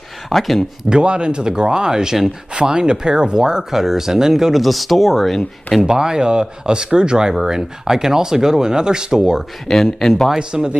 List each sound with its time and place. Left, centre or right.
0.3 s speech: centre
0.8 s speech: right; by 5.4 s centre
5.9 s speech: centre
9.7 s speech: centre
10.5 s speech: centre